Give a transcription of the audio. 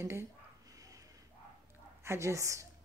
I just